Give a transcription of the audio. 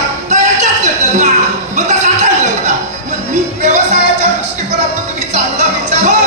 तर एकटाच करतात ना, मग त्या साठाच राहता. मग मी व्यवसायाच्या दृष्टिकोनातून तुम्ही चांगला विचार. हो.